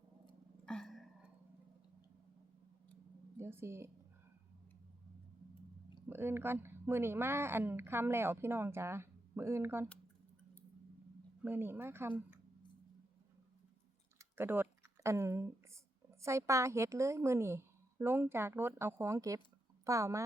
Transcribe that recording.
เดี๋ยวสิ มื้ออื่นก่อน มื้อนี้มาอันค่ำแล้วพี่น้องจ๋า มื้ออื่นก่อน มื้อนี้มาค่ำ กระโดดอันใส่ป่าเห็ดเลยมื้อนี้ ลงจากรถเอาของเก็บ ฟ้าวมา